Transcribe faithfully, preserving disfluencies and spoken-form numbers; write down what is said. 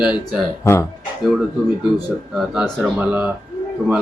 द्यायचं आहे हां. तेवढं तुम्ही देऊ शकतात आश्रमाला तुम्हाला.